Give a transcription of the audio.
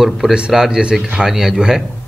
और पुरअसरार जैसे कहानियाँ जो है।